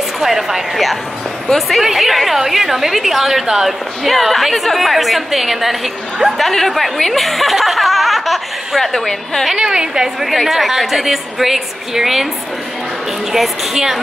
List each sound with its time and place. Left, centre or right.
0.2 s a woman's voice: centre
6.3 s a woman's voice: centre
9.6 s a woman's voice: centre
10.2 s a woman's voice: centre
13.3 s a woman's voice: centre